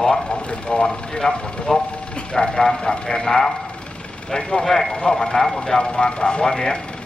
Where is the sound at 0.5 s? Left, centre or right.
Left; by 3.5 s centre.